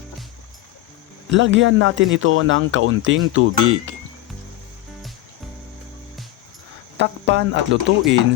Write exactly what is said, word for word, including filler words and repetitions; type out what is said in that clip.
Lagyan natin ito ng kaunting tubig. Takpan at lutuin.